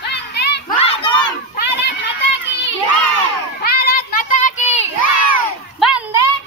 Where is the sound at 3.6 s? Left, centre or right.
Left.